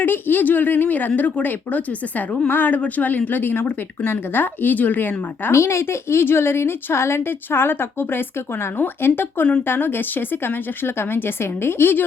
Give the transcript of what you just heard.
ఈ జ్యువెలరీని మీరందరూ కూడా ఎప్పుడో చూసేశారు. మా ఆడపడుచు వాళ్ళ ఇంట్లో దిగినప్పుడు పెట్టుకున్నాను కదా ఈ జ్యువెలరీ అనమాట. నేనైతే ఈ జ్యువెలరీని చాలా అంటే చాలా తక్కువ ప్రైస్ కే కొన్నాను. ఎంత కొనుంటానో గెస్ చేసి కమెంట్ సెక్షన్ లో కమెంట్ చేసేయండి. ఈ